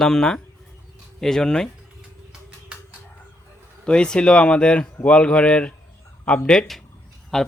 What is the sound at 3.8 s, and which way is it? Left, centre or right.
Speech, centre.